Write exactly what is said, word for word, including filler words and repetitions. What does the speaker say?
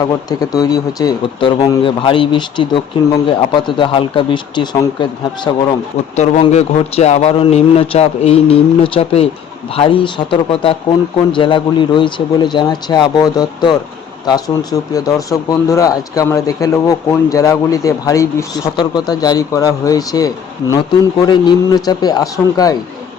সাগর থেকে তৈরি হয়েছে। উত্তরবঙ্গে ভারী বৃষ্টি, দক্ষিণবঙ্গে আপাতত হালকা বৃষ্টি সংকেত, ভ্যাপসা গরম। উত্তরবঙ্গে ঘটছে আবারও নিম্নচাপ। এই নিম্নচাপে ভারী সতর্কতা কোন কোন জেলাগুলি রয়েছে বলে জানাচ্ছে আবহাওয়া দপ্তর। তো আসুন সুপ্রিয় দর্শক বন্ধুরা, আজকে আমরা দেখে নেব কোন জেলাগুলিতে ভারী বৃষ্টি সতর্কতা জারি করা হয়েছে। নতুন করে নিম্নচাপে আশঙ্কায়।